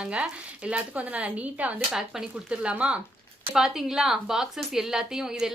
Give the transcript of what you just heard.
எல்லாத்துக்கும் வந்து நல்லா நீட்டாக வந்து பேக் பண்ணி கொடுத்துடலாமா? பாத்தீங்களா பாக்ஸஸ் எல்லாத்தையும்? இது.